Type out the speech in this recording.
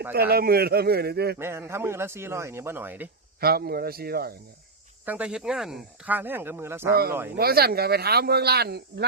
แต่ละมื้อละมื้อนี่ติ แม่น ถ้ามื้อละ 400 นี่บ่น้อยเด้ ครับ มื้อละ 400 เนี่ย ตั้งแต่เฮ็ดงานค่าแรงก็มื้อละ 300 บ่ซั่นก็ไปถามเบิ่งร้าน